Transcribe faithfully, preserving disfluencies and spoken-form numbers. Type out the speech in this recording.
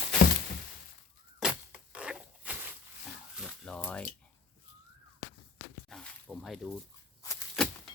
เรียบร้อย ผมให้ดู